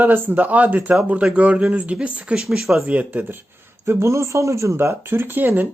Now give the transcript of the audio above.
Arasında adeta burada gördüğünüz gibi sıkışmış vaziyettedir. Ve bunun sonucunda Türkiye'nin